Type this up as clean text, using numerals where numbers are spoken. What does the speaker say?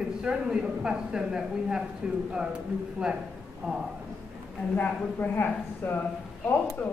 It's certainly a question that we have to reflect on, and that would perhaps also.